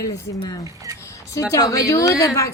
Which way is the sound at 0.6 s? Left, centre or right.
Right.